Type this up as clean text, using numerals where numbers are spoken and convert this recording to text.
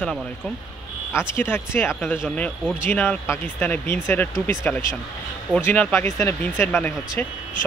আসসালামু আলাইকুম। আজকে থাকছে আপনাদের জন্য অরিজিনাল পাকিস্তানের বিনসাইডের two piece collection. Original পাকিস্তানের বিনসাইড মানে হচ্ছে।